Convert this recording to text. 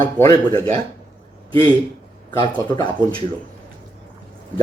পরে বোঝা যায় কে কার কতটা আপন ছিল।